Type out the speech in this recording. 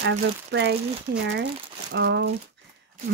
I have a bag here of